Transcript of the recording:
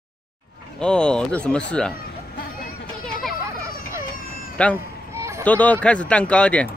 哦，这什么事啊？当多多开始荡高一点。